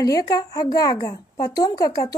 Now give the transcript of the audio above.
Амалека Агага, потомка